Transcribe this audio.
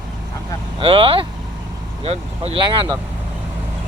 สามคัน เออ เดี๋ยวเขาจะรายงานดอก